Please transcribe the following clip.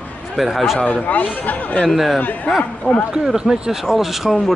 Per huishouden. En ja, allemaal keurig netjes, alles is schoon, wordt.